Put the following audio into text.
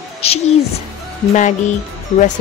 Cheese Maggi recipe.